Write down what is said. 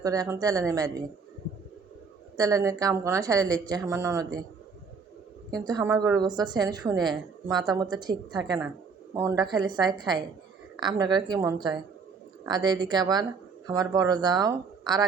করে এখন তেলানি মারবি। তেলানির কাম কোনা সারে লিখছে আমার ননদি। কিন্তু আমার গরু গোস্ত সেন শুনে মাথা মতো ঠিক থাকে না, মনটা খালি চাই খাই। আপনাদের কি মন চায়? আর এদিকে আবার আমার বড় যাও আর।